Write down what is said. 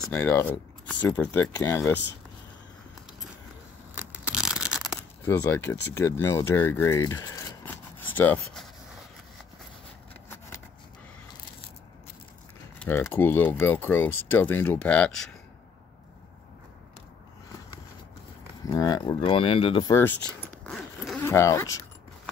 It's made out of super thick canvas. Feels like it's a good military grade stuff. Got a cool little Velcro Stealth Angel patch. All right, we're going into the first pouch.